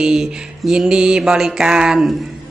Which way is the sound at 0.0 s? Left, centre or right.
Centre.